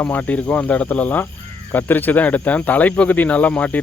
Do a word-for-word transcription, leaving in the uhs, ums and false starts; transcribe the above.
மாட்டியிருக்கோம். அந்த இடத்துலலாம் கத்திரிச்சு தான் எடுத்தேன். தலைப்பகுதி நல்லா மாட்டி.